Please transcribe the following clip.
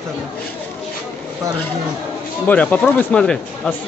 Пару дней. Боря, попробуй смотреть.